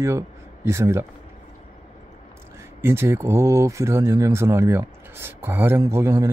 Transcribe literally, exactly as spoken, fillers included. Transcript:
있습니다. 인체에 꼭 필요한 영양소는 아니며 과량 복용하면